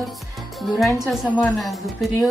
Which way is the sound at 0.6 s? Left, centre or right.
Centre.